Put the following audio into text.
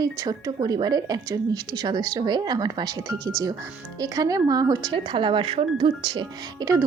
এই ছোট্ট পরিবারের একজন মিষ্টি সদস্য হয়ে আমার পাশে থেকে যেও। এখানে মা হচ্ছে থালা বাসন ধুচ্ছে। এটা।